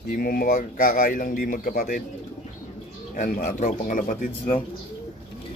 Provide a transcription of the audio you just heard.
Di mo makakailang di magkapatid. Yan, mga tropang kalapatids, no?